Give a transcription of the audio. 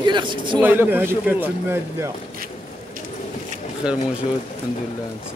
والله الا كلشي بالله. لا الخير موجود الحمد لله.